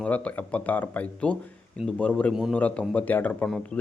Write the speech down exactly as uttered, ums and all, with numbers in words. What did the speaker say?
ನೂರ ಎಪ್ಪತ್ತಾರು ರೂಪಾಯಿ ಇತ್ತು. ಇಂದು ಬರೋಬ್ಬರಿ ಮುನ್ನೂರ ತೊಂಬತ್ತೆರಡು ರೂಪಾಯಿ ಅನ್ನುವಂಥದ್ದು.